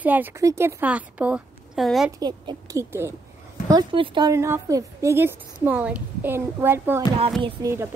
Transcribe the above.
As quick as possible, so let's get the kicking. First, we're starting off with biggest to smallest, and Red Bull is obviously the